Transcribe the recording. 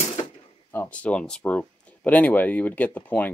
Oh, it's still in the sprue. But anyway, you would get the point.